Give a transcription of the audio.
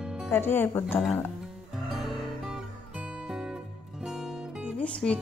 Curry అయిపోద్ది అలాగా. ఇవి స్వీట్.